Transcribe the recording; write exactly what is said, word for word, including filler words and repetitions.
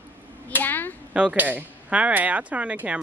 Yeah. Okay. All right, I'll turn the camera.